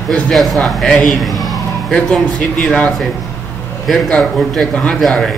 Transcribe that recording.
उस जैसा है ही नहीं। फिर तुम सीधी राह से फिर कर उल्टे कहाँ जा रहे?